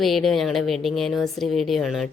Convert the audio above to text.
Video ഞങ്ങളുടെ wedding anniversary video ആണ്.